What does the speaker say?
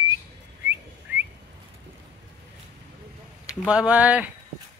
Bye bye.